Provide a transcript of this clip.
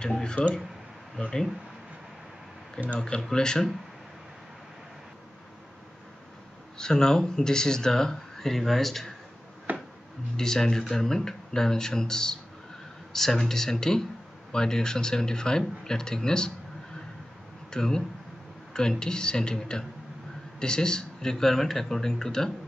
Before loading. Okay, now calculation. So now this is the revised design requirement. Dimensions 70 cm, Y direction 75, plate thickness 220 centimeter. This is requirement according to the